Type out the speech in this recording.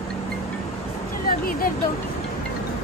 चलो अभी इधर दो।